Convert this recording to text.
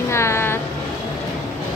Ingat.